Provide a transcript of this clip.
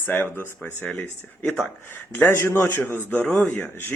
Псевдоспеціалістів. І так, для жіночого здоров'я.